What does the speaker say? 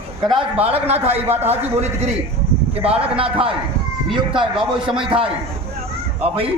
કદાચ બાળક ના થાય, એ વાત સાચી બોલી દીકરી કે બાળક ના થાય, વિયોગ થાય, લાંબો સમય થાય. હા ભાઈ.